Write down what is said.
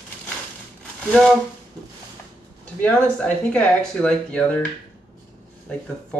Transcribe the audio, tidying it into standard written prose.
You know, to be honest, I think I actually like the other, like the